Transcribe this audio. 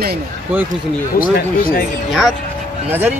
कोई खुश नहीं है, कोई खुश नहीं। यहाँ नजर ही।